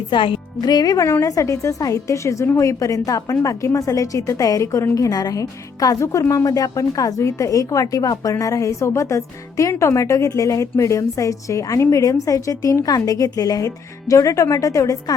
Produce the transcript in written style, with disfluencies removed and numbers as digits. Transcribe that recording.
आहे. ग्रेव्ही बनवण्यासाठीचं साहित्य शिजून होईपर्यंत आपण बाकी मसाल्याची इथं तयारी करून घेणार आहे. काजू कुर्मामध्ये आपण काजू इथं एक वाटी वापरणार आहे. सोबतच 3 टोमॅटो घेतलेले आहेत मीडियम साईजचे आणि मीडियम साईजचे 3 कांदे घेतलेले आहेत. जेवढे टोमॅटो तेवढेच कांदे.